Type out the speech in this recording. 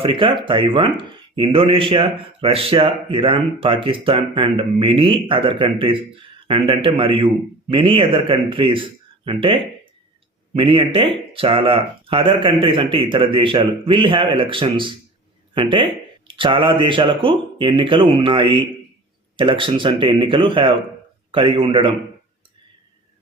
Africa, Taiwan, Indonesia, Russia, Iran, Pakistan and many other countries. And అంటే మరియు, many other countries అంటే, many అంటే చాలా, అదర్ countries అంటే ఇతర దేశాలు, will have elections అంటే చాలా దేశాలకు ఎన్నికలు ఉన్నాయి. ఎలక్షన్స్ అంటే ఎన్నికలు, హ్యావ్ కలిగి ఉండడం.